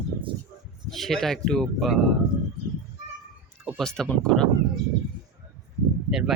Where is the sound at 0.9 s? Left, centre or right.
Centre.